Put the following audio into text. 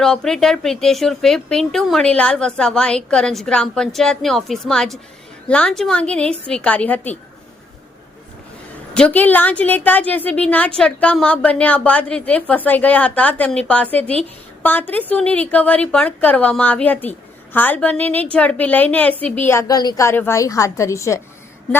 Operator Pritesh ઉર્ફે પિન્ટુ મણિલાલ વસાવાએ કરંજ ગ્રામ પંચાયતની ઓફિસમાં જ લાંચ માંગીને સ્વીકારી હતી. જો કે લાંચ લેતા જેસીબીના છટકામાં બંને આબાદ રીતે ફસાઈ ગયા હતા. તેમની પાસેથી 3500ની રિકવરી પણ કરવામાં આવી હતી. હાલ બંનેને ઝડપી લઈને એસીબી આગળની કાર્યવાહી હાથ ધરી છે.